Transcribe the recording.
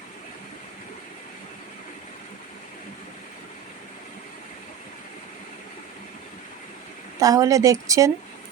তাহলে দেখছেন।